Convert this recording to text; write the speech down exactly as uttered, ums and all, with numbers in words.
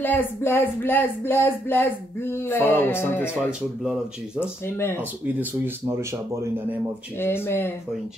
Bless, bless, bless, bless, bless, bless. Father, we sanctify through the blood of Jesus. Amen. As we eat this, we nourish our body in the name of Jesus. Amen. For in